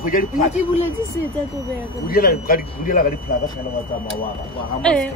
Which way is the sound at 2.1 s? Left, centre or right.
Left.